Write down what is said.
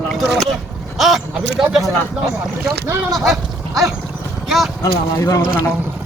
না না না, আয়। আল্লাহ আল্লাহ, এবার মতো রান্না।